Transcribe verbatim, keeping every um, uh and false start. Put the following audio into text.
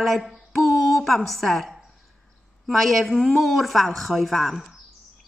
Aled bob amser. Mae ef mor falch o'i fam.